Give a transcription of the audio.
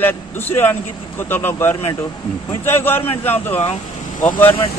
दुसऱ्यो आनी कितें करतलो गव्हर्मेंट, खंयचोय गव्हर्मेंट जावं तो, हांव हो गव्हर्मेंट.